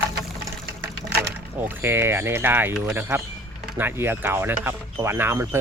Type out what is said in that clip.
โอเค อันนี้ได้อยู่นะครับ นาเอียเก่านะครับเพราะว่าน้ำมันเพิ่ม